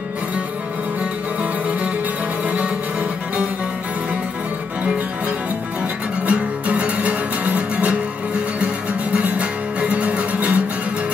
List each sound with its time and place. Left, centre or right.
2.4 s music: right
6.2 s music: right
9.2 s music: right